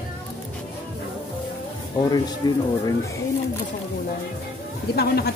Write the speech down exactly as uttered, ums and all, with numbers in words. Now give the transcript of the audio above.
Orange din, orange. Ayun ang gusto ko kulay. Hindi pa ako naka